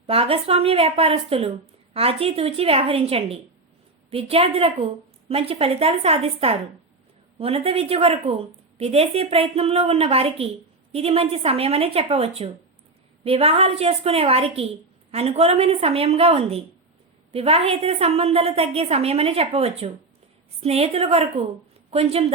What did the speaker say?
భాగస్వామ్య వ్యాపారస్తులు ఆచితూచి వ్యవహరించండి. విద్యార్థులకు మంచి ఫలితాలు సాధిస్తారు. ఉన్నత విద్య కొరకు విదేశీ ప్రయత్నంలో ఉన్న వారికి ఇది మంచి సమయమనే చెప్పవచ్చు. వివాహాలు చేసుకునే వారికి అనుకూలమైన సమయంగా ఉంది. వివాహేతర సంబంధాలు తగ్గే సమయమనే చెప్పవచ్చు. స్నేహితుల కొరకు కొంచెం.